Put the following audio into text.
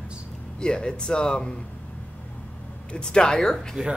Yeah, it's dire. Yeah.